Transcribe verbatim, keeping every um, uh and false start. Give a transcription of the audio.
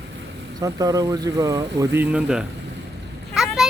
산타 할아버지가 어디 있는데? 아빠.